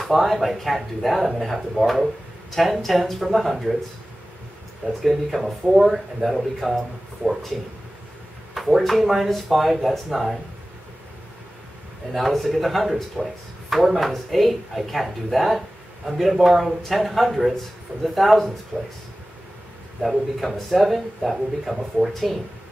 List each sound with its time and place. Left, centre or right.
0.0 s speech: centre
5.0 s speech: centre
8.5 s speech: centre
12.1 s speech: centre
18.7 s speech: centre
20.0 s speech: centre